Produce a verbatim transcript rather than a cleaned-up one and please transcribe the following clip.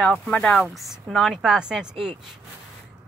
All for my dogs, ninety-five cents each.